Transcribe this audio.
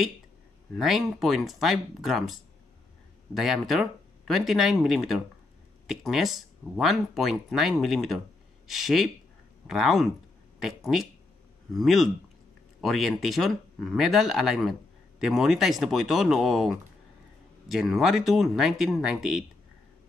Weight, 9.5 grams. Diameter, 29 mm. Thickness, 1.9 mm. Shape, round. Technique, milled. Orientation, medal alignment. Demonetized na po ito noong January 2, 1998.